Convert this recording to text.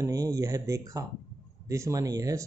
ने यह देखा, दिस माने यह।